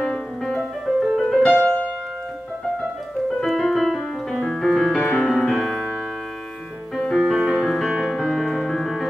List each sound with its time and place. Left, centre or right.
0.0 s music: centre
0.8 s music: centre
3.3 s piano: centre
5.0 s music: left
5.3 s music: centre
7.0 s music: centre
7.3 s music: centre